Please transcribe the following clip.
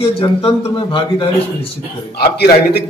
जनतंत्र में भागीदारी सुनिश्चित करें। आपकी राजनीतिक।